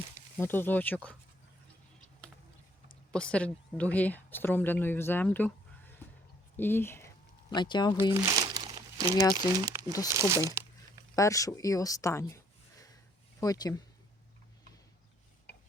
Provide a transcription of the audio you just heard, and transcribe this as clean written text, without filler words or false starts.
Мотузочок посеред дуги, встромленої в землю, і натягуємо, прив'язуємо до скоби першу і останню. Потім.